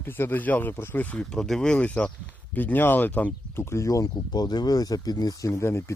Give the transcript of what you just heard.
Після дождя вже пройшли собі, продивилися, підняли там ту клійонку, подивилися під низ, чи ніде не.